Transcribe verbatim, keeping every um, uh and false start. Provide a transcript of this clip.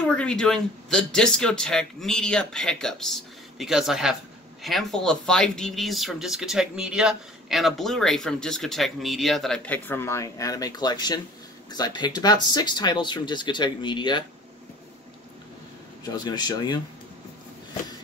We're gonna be doing the Discotek Media pickups, because I have a handful of five D V Ds from Discotek Media and a Blu-ray from Discotek Media that I picked from my anime collection, because I picked about six titles from Discotek Media, which I was gonna show you.